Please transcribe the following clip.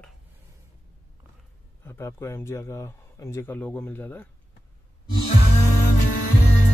यहाँ पे आपको MG का लोगो मिल जाता है।